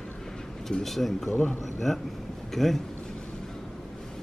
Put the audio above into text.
To the same color, like that. Okay.